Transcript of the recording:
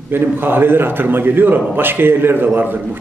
Benim kahveler hatırıma geliyor ama başka yerler de vardır.